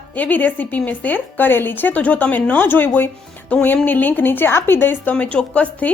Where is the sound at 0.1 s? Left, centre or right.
Left.